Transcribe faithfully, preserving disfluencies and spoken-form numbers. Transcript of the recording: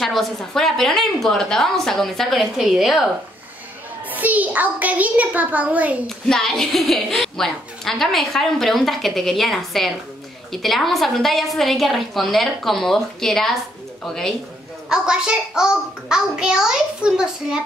Voces afuera, pero no importa, vamos a comenzar con este video. Sí, aunque viene Papá Noel. Dale. Bueno, acá me dejaron preguntas que te querían hacer. Y te las vamos a preguntar y vas a tener que responder como vos quieras, ¿ok? Aunque, ayer, o, aunque hoy fuimos a la